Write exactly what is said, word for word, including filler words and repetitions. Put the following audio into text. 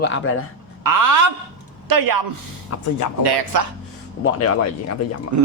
ว่าอัพอะไรนะ After ย After ยำ ำแดกซะ ผมบอกเลยอร่อยจริง After ยำอะ